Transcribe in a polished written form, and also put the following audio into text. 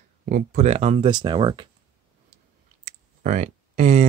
We'll put it on this network. All right, and